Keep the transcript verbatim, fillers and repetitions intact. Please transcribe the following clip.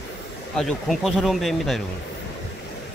아주 공포스러운 배입니다, 여러분.